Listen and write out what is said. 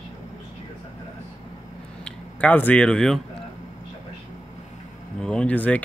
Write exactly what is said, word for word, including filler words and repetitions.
Caseiro, viu? Não vão dizer que